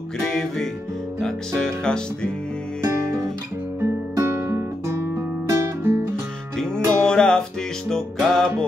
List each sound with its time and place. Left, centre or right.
0.2 s music: centre
4.1 s guitar: right
6.6 s music: centre